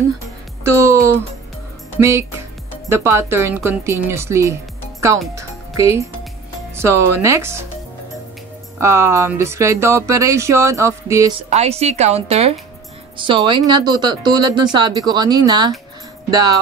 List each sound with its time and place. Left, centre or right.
0.7 s speech: centre
5.3 s music: centre
6.7 s speech: centre
8.7 s speech: centre
11.5 s speech: right